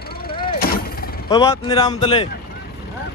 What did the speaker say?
कोई बात नहीं, राम तले।